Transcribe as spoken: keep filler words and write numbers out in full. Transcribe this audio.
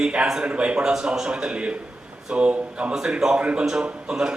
Cancer అంటే భయపడాల్సిన అవసరం అయితే లేదు. సో కంపల్సరీ డాక్టర్ని కొంచెం తొందరగా.